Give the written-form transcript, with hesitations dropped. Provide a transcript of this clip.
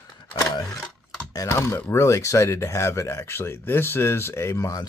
And I'm really excited to have it, actually. This is a monster.